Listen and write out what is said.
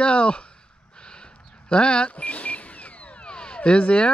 Go. That is the